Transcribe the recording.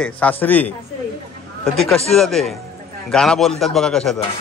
सासरी, तर ती कशी जाते, गाणं बोलतात बघा कशाचा.